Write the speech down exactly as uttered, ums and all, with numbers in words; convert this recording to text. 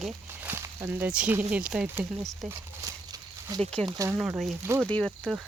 ಅಂದಾಜಿಗೆ ಹೇಳ್ತಾ ಇದ್ದೇನೆ ಅಷ್ಟೇ. ಅಡಿಕೆ ಉಂಟಾ ನೋಡುವ, ಇರ್ಬೋದು ಇವತ್ತು.